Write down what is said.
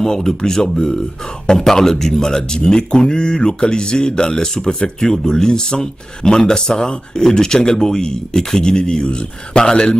Mort de plusieurs bœufs. On parle d'une maladie méconnue localisée dans les sous-préfectures de Linsan, Mandiasara et de Tchengelbori, écrit Guinée News. Parallèlement,